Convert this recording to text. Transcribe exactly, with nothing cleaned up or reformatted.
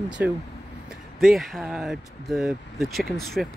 To. They had the, the chicken strip.